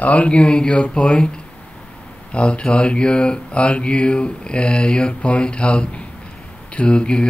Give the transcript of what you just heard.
Arguing your point, how to argue your point, how to give.